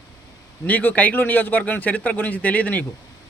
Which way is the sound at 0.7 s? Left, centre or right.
Centre.